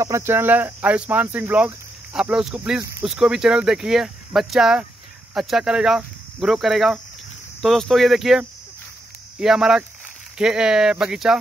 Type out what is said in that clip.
अपना चैनल है आयुष्मान सिंह ब्लॉग, आप लोग उसको प्लीज़ उसको भी चैनल देखिए, बच्चा है, अच्छा करेगा, ग्रो करेगा। तो दोस्तों ये देखिए, ये हमारा बगीचा।